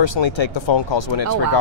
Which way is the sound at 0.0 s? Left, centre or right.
Left.